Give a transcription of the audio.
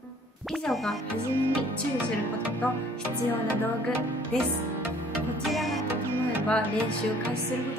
以上が初めに注意することと必要な道具です。こちらが整えば練習を開始すること。